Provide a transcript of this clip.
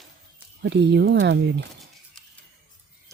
พอดีอยู่ งามอยู่นี่